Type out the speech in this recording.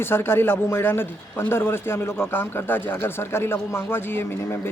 સરકારી લાભો મળ્યા નથી. 15 વર્ષથી અમે લોકો કામ કરતા છે. અગર સરકારી લાભો માંગવા જઈએ, મિનિમમ.